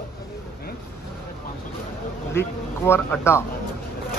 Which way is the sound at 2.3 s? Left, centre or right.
Centre.